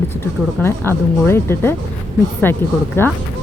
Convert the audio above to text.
ഇട്ട് കൊടുക്കണേ. അതും കൂടെ ഇട്ടിട്ട് മിക്സാക്കി കൊടുക്കുക.